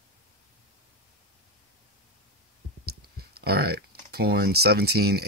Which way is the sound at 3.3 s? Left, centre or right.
Right.